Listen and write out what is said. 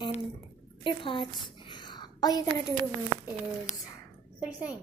And AirPods. All you gotta do to win is three things.